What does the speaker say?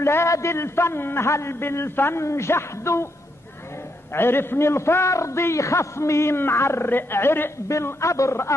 ولاد الفن هل بالفن جحدوا، عرفني الفارضي خصمي معرق عرق بالقبر.